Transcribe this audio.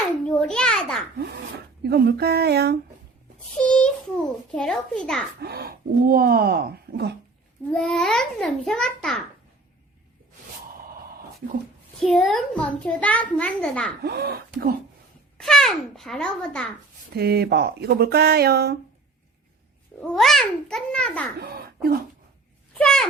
요리하다. 이건 뭘까요? 欺负 괴롭히다. 우와, 이거. 闻 냄새 맡다. 이거. 停 멈추다 그만두다. 이거. 看 바라보다. 대박. 이거 뭘까요? 完 끝나다. 이거. 转.